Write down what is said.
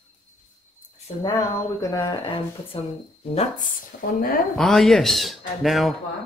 So now we're gonna put some nuts on there. Ah, yes. Now,